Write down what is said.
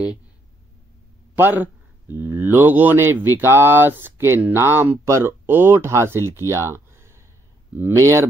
पर लोगों ने विकास के नाम पर वोट हासिल किया। मेयर।